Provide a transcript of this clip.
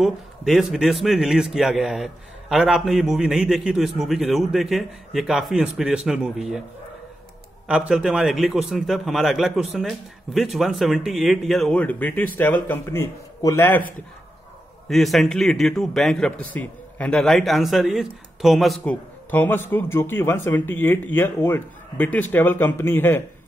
देश विदेश में रिलीज किया गया है। अगर आपने ये मूवी नहीं देखी तो इस मूवी की जरूर देखें, ये काफ़ी इंस्पिरेशनल मूवी है। अब चलते हैं हमारे अगले क्वेश्चन की तरफ। हमारा अगला क्वेश्चन है, which 178 year old British travel company collapsed recently due to bankruptcy? And the right answer is Thomas Cook. Thomas Cook जो कि 178 year old British travel company है।